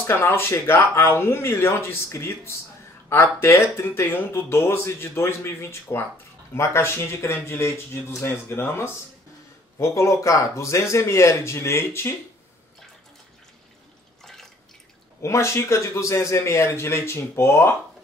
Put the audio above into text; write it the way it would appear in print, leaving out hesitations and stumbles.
Canal chegar a 1 milhão de inscritos até 31/12/2024. Uma caixinha de creme de leite de 200 gramas. Vou colocar 200 ml de leite. Uma xícara de 200 ml de leite em pó.